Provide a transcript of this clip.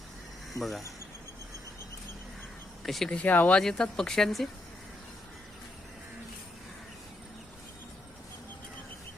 बघा कसे कसे आवाज येतात पक्ष्यांचे.